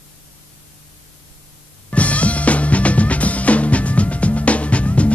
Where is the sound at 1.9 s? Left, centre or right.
Left.